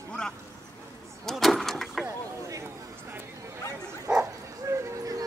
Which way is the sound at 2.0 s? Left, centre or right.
Right.